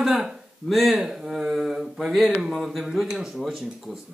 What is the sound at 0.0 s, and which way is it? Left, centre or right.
Speech, centre.